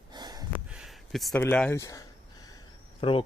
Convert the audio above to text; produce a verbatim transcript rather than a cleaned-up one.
Підставляють.